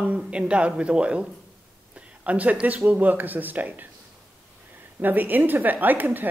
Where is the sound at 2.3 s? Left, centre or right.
Right.